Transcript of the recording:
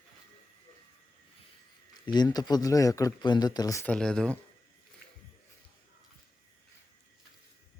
ఇది ఇంత పొద్దులో ఎక్కడికి పోయిందో తెలుస్తలేదు.